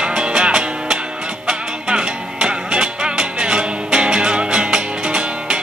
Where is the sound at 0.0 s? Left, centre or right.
Right.